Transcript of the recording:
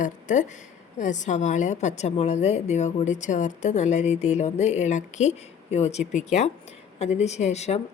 ചേർത്ത് സവാള, പച്ചമുളക് എന്നിവ കൂടി ചേർത്ത് നല്ല രീതിയിലൊന്ന് ഇളക്കി യോജിപ്പിക്കാം. അതിനുശേഷം.